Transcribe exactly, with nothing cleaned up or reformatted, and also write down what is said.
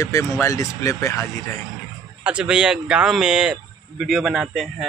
पे mobile display पे हाजिर रहेंगे। अच्छा भैया, गांव में वीडियो बनाते हैं।